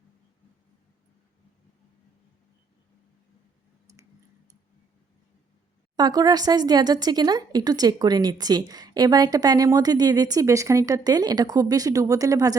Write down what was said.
পাকোড়ার size দেওয়া যাচ্ছে কিনা একটু চেক করে নিচ্ছি। এবার একটা প্যানের মধ্যে দিয়ে দিচ্ছি বেশ খানিকটা তেল। এটা খুব বেশি ডুবো তেলে ভাজা।